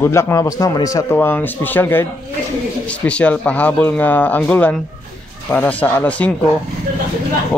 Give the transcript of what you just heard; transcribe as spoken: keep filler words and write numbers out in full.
Good luck mga boss, no. Mani sa to ang special guide, special pahabol nga anggulan para sa alas singko.